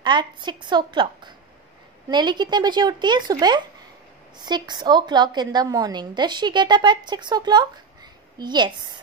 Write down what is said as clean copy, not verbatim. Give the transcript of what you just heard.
At 6 o'clock. Nelly कितने बजे उठती है सुबह? 6 o'clock in the morning. Does she get up at 6 o'clock? Yes.